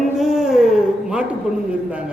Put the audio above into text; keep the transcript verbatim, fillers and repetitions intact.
ஐந்து மாட்டு பொண்ணுங்க இருந்தாங்க.